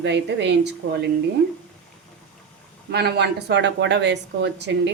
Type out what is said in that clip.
అయితే వేయించుకోవాలండి. మనం వంట సోడా కూడా వేసుకోవచ్చండి.